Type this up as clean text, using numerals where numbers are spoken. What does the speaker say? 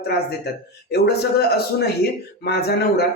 त्रास देतात. एवढं सगळं असूनही माझा नवरा.